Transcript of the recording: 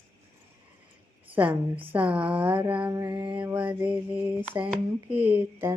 సంసారమే వదిలి సంకీర్తన.